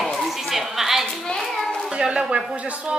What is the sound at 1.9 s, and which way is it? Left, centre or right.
Speech, right.